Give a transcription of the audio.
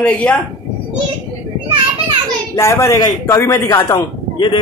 रह गया, लाइबा रह गई। तो अभी मैं दिखाता हूँ, ये देख।